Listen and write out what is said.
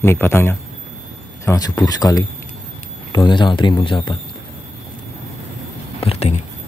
Ini batangnya sangat subur sekali, daunnya sangat rimbun sahabat. Seperti ini.